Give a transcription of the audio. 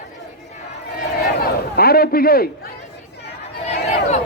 ಆರೋಪಿಗೆ.